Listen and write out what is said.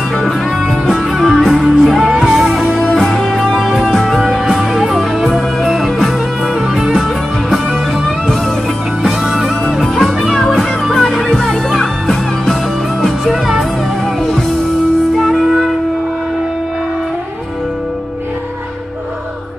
Help me out with this part, everybody. Come on. Your last name. Started on.